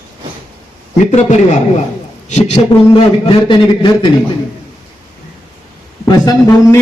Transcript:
मित्र परिवार, शिक्षक वृंद, विद्यार्थी आणि विद्यार्थिनी, प्रशांत भाऊंनी.